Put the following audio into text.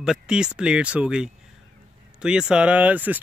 32 plates हो गई। तो ये सारा सिस्टम।